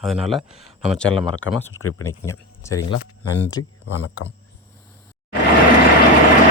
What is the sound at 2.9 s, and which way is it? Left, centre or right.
Speech, left.